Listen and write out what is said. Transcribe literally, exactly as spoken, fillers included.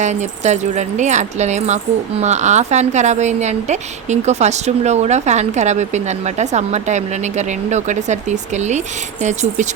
అని చెప్తారు చూడండి, అట్లనే మాకు మా ఆ ఫ్యాన్ ఖరాబ్ అయింది అంటే ఇంకో ఫస్ట్ రూమ్లో కూడా ఫ్యాన్ ఖరాబ్ అయిపోయింది అనమాట సమ్మర్ టైంలోనే. ఇంకా రెండు ఒకటేసారి తీసుకెళ్ళి చూపించు.